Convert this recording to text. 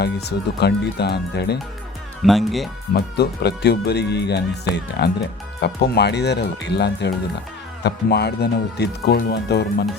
ಆಗಿಸೋದು ಖಂಡಿತ ಅಂಥೇಳಿ ನನಗೆ ಮತ್ತು ಪ್ರತಿಯೊಬ್ಬರಿಗೆ ಈಗ ಅನ್ನಿಸ್ತೈತೆ. ಅಂದರೆ ತಪ್ಪು ಮಾಡಿದ್ದಾರೆ ಅವರು, ಇಲ್ಲ ಅಂತ ಹೇಳೋದಿಲ್ಲ. ತಪ್ಪು ಮಾಡ್ದನ ಅವ್ರು ತಿದ್ಕೊಳ್ಳುವಂಥವ್ರ ಮನಸ್ಸು.